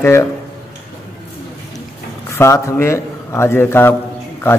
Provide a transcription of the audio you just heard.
के साथ में आज का।